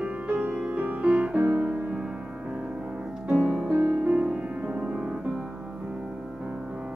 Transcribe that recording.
(no speech)